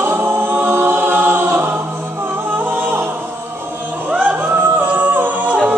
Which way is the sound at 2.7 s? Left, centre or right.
Right.